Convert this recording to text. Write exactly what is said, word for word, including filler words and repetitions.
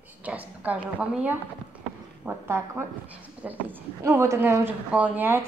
Сейчас покажу вам ее. Вот так вот. Сейчас, подождите. Ну вот она уже выполняет.